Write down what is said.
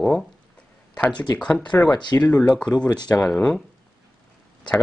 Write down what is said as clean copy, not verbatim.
단축키 컨트롤과 G를 눌러 그룹으로 지정한 후.